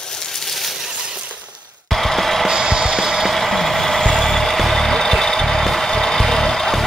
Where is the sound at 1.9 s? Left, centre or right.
Centre.